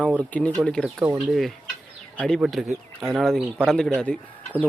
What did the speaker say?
ஒரு கிண்ணி கோழிக்கு ரெக்கை வந்து அடிபட்டிருக்கு, அதனால் அது பறந்துக்கிடாது. கொஞ்சம்.